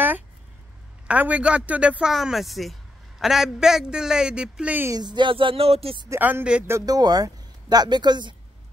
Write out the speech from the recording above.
And we got to the pharmacy. And I begged the lady, please, there's a notice on the door that because